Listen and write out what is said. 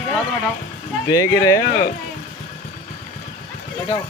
देख रहे हो। बैठो।